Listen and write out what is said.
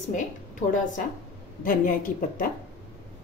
इसमें थोड़ा सा धनिया की पत्ता।